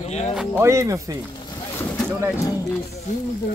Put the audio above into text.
Olha aí, meu filho. Seu netinho.